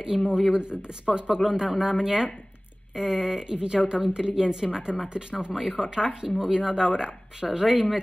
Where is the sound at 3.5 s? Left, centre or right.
Right.